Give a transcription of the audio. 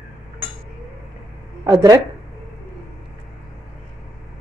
अदरक।